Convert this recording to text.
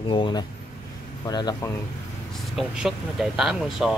Nguồn này. Và đây là phần công suất, nó chạy 8 con sò.